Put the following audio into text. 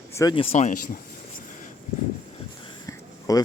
Сьогодні сонячно. Коли